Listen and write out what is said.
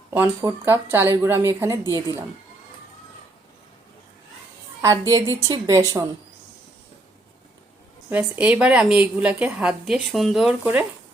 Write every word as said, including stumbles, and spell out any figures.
One fourth cup চালের গুঁড়ো আমি এখানে দিয়ে দিলাম, আর দিয়ে দিচ্ছি বেসন। ব্যাস, এইবারে আমি এইগুলাকে হাত দিয়ে সুন্দর করে।